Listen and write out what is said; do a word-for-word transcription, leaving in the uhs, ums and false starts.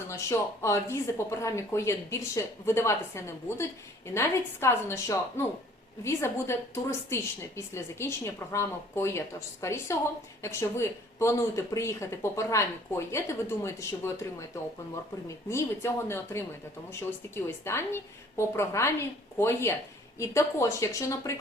Що е, візи по програмі C U A E T більше видаватися не будуть, і навіть сказано, що, ну, віза буде туристична після закінчення програми C U A E T. Тож, скоріше всього, якщо ви плануєте приїхати по програмі C U A E T і ви думаєте, що ви отримаєте Open Work Permit, ні, ви цього не отримаєте, тому що ось такі ось дані по програмі C U A E T. І також, якщо, наприклад,